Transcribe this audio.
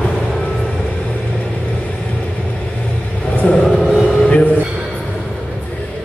Без.